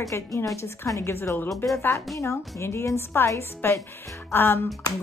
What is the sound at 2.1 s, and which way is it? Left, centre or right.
A woman's voice, left.